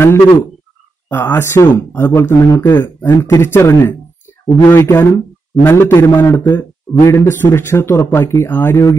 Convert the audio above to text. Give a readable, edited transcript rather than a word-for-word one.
നല്ലൊരു ആശയവും അതുപോലെ തന്നെ നിങ്ങൾക്ക് അതിനെ തിരിച്ചറിഞ്ഞ് ഉപയോഗിക്കാനും നല്ല തീരുമാനമെടുത്ത് വീടിന്റെ സുരക്ഷിതത്വം ഉറപ്പാക്കി ആരോഗ്യ.